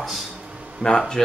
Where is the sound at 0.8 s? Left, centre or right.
Centre.